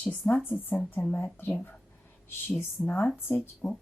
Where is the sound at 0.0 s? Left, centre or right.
Left.